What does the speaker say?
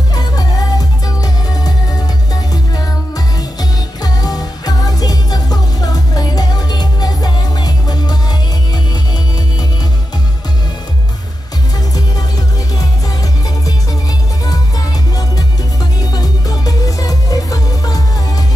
แค่เพลิน จะลืมตาขึ้นเริ่มใหม่อีกครั้ง พร้อมที่จะพุ่งลงไปเร็วยิ่งและแสงไม่หวั่นไหว ทั้งที่เรารู้แก่ใจทั้งที่ฉันเองก็เข้าใจ โลกนั้นที่ใฝ่ฝันก็เป็นฉันที่ฝันไป